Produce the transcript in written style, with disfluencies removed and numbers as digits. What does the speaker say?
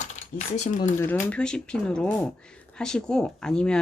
있으신 분들은 표시핀으로 하시고, 아니면